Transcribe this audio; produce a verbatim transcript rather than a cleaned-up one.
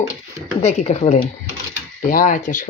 Декілька хвилин. П'ять аж.